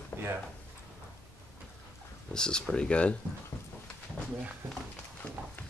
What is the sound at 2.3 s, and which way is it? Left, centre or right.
Speech, centre.